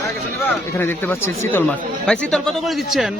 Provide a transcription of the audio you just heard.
এখানে দেখতে পাচ্ছি চিতল মাছ। ভাই, চিতল কত করে দিচ্ছেন?